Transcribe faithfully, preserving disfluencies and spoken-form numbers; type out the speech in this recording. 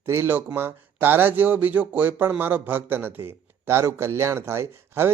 ત્રિલોકમાં તારા જેવો બીજો કોઈ પણ મારો ભક્ત નથી. તારું કલ્યાણ થાય. હવે.